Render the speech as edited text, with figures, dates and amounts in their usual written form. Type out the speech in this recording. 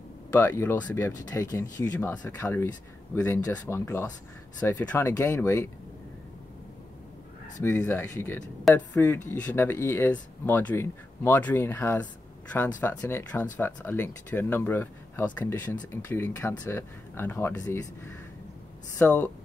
But you'll also be able to take in huge amounts of calories within just one glass. So if you're trying to gain weight, smoothies are actually good. Third food you should never eat is margarine. Margarine has trans fats in it. Trans fats are linked to a number of health conditions, including cancer and heart disease. So